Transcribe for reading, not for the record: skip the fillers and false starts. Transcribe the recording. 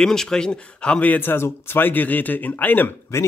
Dementsprechend haben wir jetzt also zwei Geräte in einem. Wenn